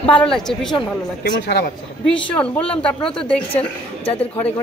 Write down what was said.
ভালো লাগছে, ভীষণ ভালো লাগছে। কেমন সারা পাচ্ছে? ভীষণ, বললাম তো, আপনারা তো দেখছেন যাদের ঘরে ঘরে।